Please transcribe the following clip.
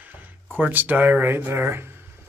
Quartz diorite there.